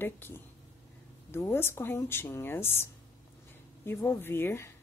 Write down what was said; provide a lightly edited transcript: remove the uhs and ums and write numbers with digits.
Aqui, duas correntinhas e vou vir.